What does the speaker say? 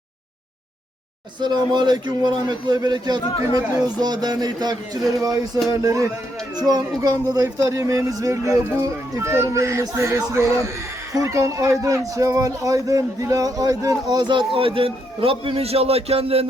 Esselamu Aleyküm ve Rahmetullahi ve Berekatuhu. Kıymetli Özdağ Derneği takipçileri ve hayırseverleri. Şu an Uganda'da iftar yemeğimiz veriliyor. Bu iftarın verilmesine vesile olan Furkan Aydın, Şevval Aydın, Dila Aydın, Azat Aydın. Rabbim inşallah kendilerine